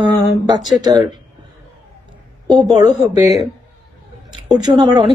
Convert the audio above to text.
বাচ্চাটার ও বড় হবে, ওর জন্য আমার অনেক।